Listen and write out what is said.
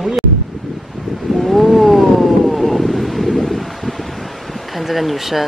哦，看这个女生。